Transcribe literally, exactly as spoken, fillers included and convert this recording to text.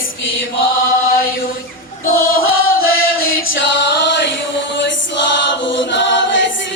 Співають, Бога величають, славу на весь.